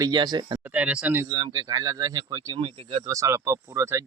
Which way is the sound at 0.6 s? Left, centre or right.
Centre.